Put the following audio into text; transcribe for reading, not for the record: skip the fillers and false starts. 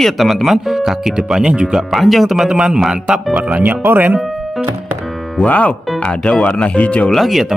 Ya teman-teman. Kaki depannya juga panjang teman-teman, mantap, warnanya oranye. Wow, ada warna hijau lagi ya teman.